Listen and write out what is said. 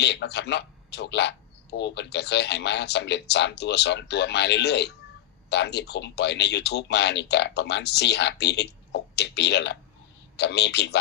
เลขเนาะครับเนาะ โชคลาภ ปู่เพิ่นก็เคยให้มาสำเร็จสามตัวสองตัวมาเรื่อยๆ ตามที่ผมปล่อยในยูทูบมานี่ก็ประมาณ 4-5 ปีหรือ 6-7 ปีแล้วล่ะ ก็มีผิดหวัง